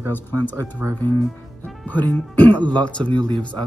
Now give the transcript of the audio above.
Guys, plants are thriving, putting lots of new leaves out.